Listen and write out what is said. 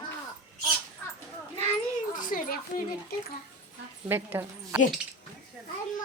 नाही, सूर्यफूल भेटतं का? भेटतं. घे.